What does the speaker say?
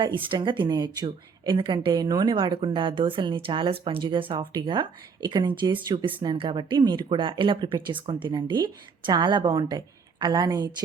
ఇష్టంగా తినేయచ్చు. ఎందుకంటే నూనె వాడకుండా దోశల్ని చాలా స్పంజిగా, సాఫ్ట్గా ఇక్కడ నేను చేసి చూపిస్తున్నాను కాబట్టి మీరు కూడా ఇలా ప్రిపేర్ చేసుకొని తినండి, చాలా బాగుంటాయి. అలానే.